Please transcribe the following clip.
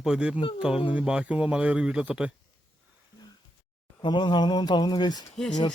പകുതി തളർന്ന് ഇനി ബാക്കിയുള്ള മല കയറി വീട്ടിലെത്തട്ടെ. നമ്മൾ നടന്നു തളർന്നു ഗൈസ്.